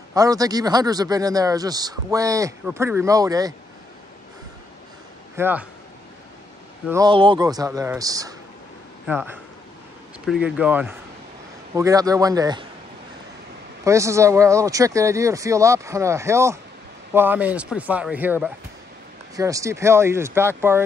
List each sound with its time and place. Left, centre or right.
0.1 s speech: centre
5.3 s speech: centre
6.9 s speech: centre
13.8 s speech: centre